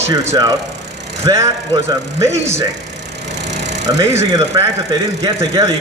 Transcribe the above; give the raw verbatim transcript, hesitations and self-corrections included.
Shoots out. That was amazing. Amazing in the fact that they didn't get together.